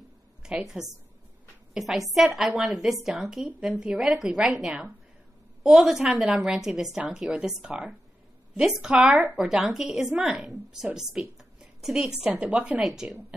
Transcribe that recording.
Okay, because if I said I wanted this donkey, then theoretically right now, all the time that I'm renting this donkey or this car, this car or donkey is mine, so to speak, to the extent that what can I do?